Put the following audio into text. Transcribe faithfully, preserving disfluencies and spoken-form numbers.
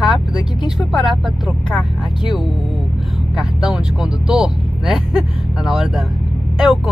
Rápido aqui, porque a gente foi parar pra trocar aqui o cartão de condutor, né? Tá na hora da eu.